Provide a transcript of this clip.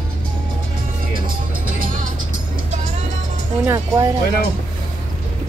Sí, a la sombra está lindo. Una cuadra. Bueno.